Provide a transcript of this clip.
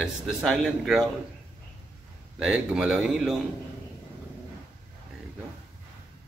Yes, the silent growl. Dahil gumalaw yung ilong. There you go.